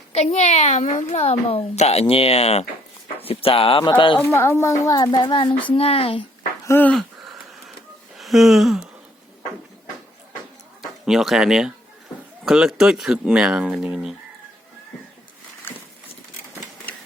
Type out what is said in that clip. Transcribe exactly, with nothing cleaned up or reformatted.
Cái nhà mà lờ mông. ตะเนี่ยสิบสามมาตั้ง เอามาเอามังว่าแบบว่าน้ำสง่าย เงี้ยแค่เนี้ยคลักตุ้ยคึกนางอันนี้นี่.